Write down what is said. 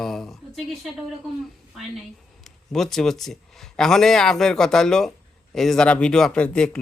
তো চিকিৎসাটা ওরকম হয় নাই। বুঝছি বুঝছি। এখন আপনার কথা হলো, এই যে যারা ভিডিও আপনার দেখলো।